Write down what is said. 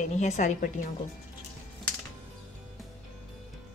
लेनी है सारी पट्टियों को।